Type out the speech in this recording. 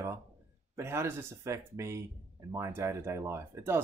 But how does this affect me and my day-to-day life? It does.